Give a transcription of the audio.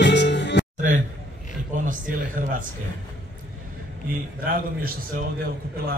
I ponos cijele Hrvatske. I drago mi je što se ovdje okupila.